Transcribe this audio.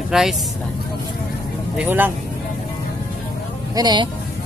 Price. Pareho lang. Ini.